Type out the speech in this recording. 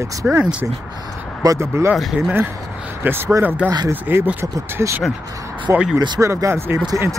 Experiencing. But the blood, amen, the Spirit of God is able to petition for you. The Spirit of God is able to